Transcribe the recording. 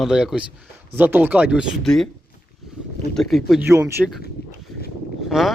Треба якось затолкати ось сюди. Тут такий підйомчик. А?